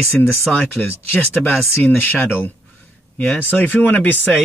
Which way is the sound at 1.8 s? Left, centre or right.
Left.